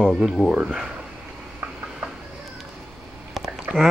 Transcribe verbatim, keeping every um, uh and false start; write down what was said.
Oh, good Lord.